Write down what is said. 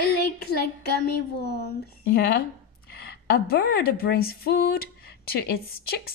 It looks like gummy worms. Yeah. A bird brings food to its chicks.